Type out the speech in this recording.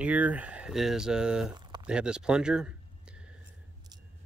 Here is they have this plunger.